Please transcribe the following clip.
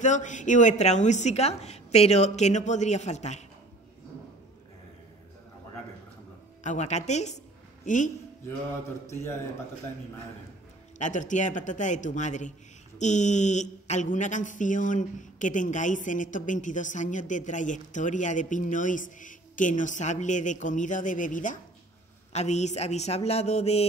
Y vuestra música, pero que no podría faltar. Aguacate, por ejemplo. Aguacates y... Yo, tortilla de patata de mi madre. La tortilla de patata de tu madre. ¿Y alguna canción que tengáis en estos 22 años de trayectoria de Pink Noise que nos hable de comida o de bebida? ¿Habéis hablado de